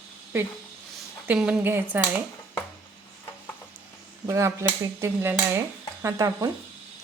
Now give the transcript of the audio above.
पीठ तिंबून घ्यायचं आहे. बघा, आपलं पीठ तिंबलेलं आहे. आता आपण